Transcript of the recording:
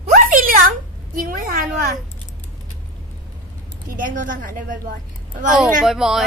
ว้าสีเหลือง ยิงไม่ทันว่ะ สีแดงโดนสังหารโดยบอยบอย โอ้บอยบอย